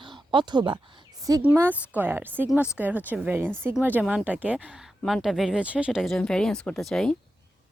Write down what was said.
অথবা sigma square, sigma square হচ্ছে variance. সিগমার যে মানটা বের হয়েছে, সেটাকে যদি ভ্যারিয়েন্স করতে চাই।